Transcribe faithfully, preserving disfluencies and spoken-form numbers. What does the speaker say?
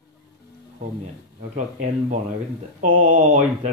Kom igen. Jag har klarat en bana, jag vet inte. Åh, inte.